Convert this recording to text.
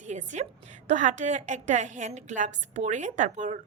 দিয়েছি। তো হাতে একটা হ্যান্ড গ্লাভস পরে তারপর।